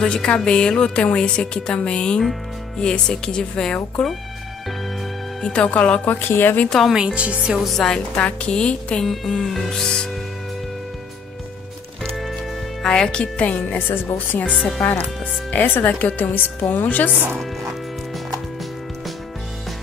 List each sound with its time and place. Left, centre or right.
0.0 s speech: left
5.4 s speech: left
5.7 s a woman's voice: left
6.2 s speech: left
6.9 s speech: centre
7.7 s music: centre
8.2 s a woman's voice: left
9.0 s music: centre
12.8 s speech: centre
13.4 s a woman's voice: left
15.6 s a woman's voice: left